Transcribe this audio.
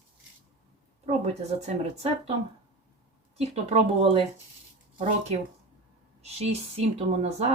Пробуйте за цим рецептом. Ті, хто пробували років 6-7 тому назад.